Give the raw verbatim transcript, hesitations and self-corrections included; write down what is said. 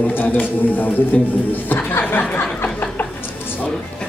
कहाँ कहाँ पुग्ने ठाउँ छ त्यहीँ पुग्नुहोस्।